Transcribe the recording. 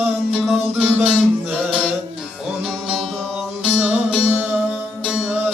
Kaldı bende, onu da alsana.